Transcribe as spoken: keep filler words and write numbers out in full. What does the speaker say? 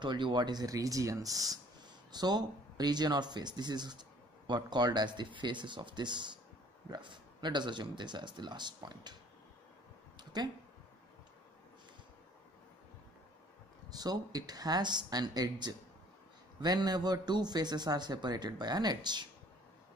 Told you what is regions. So region or face, this is what called as the faces of this graph. Let us assume this as the last point. Okay, so it has an edge whenever two faces are separated by an edge.